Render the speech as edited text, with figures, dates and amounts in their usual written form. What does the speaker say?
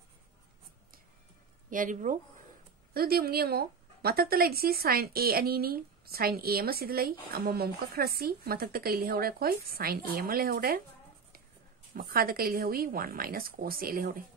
ꯌꯥꯔꯤꯕ꯭ꯔꯣ? ꯑꯗꯨꯗꯤ ꯑꯃꯨꯛ ꯌꯦꯡꯉꯣ, ꯃꯊꯛꯇ ꯂꯩꯔꯤꯁꯤ ꯁꯥꯏꯟ A ꯑꯅꯤꯅꯤ, ꯁꯥꯏꯟ A ꯑꯃ ꯁꯤꯗ ꯂꯩ, ꯑꯃꯃꯝ ꯀꯛꯈ꯭ꯔꯁꯤ. ꯃꯊꯛꯇ ꯀꯩ ꯂꯩꯍꯧꯔꯦ? ꯑꯩꯈꯣꯏ ꯁꯥꯏꯟ A ꯑꯃ ꯂꯩꯍꯧꯔꯦ. ꯃꯈꯥꯗ ꯀꯩ ꯂꯩꯍꯧꯏ? 1 ꯃꯥꯏꯅꯁ ꯀꯣꯁ A ꯂꯩꯍꯧꯔꯦ.